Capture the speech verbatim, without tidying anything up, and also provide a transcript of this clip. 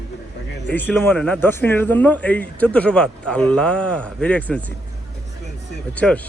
এই ছিল মনে না, দশ মিনিটের জন্য এই চোদ্দশো বাত। আল্লাহ, ভেরি এক্সপেন্সিভ, বুঝছস?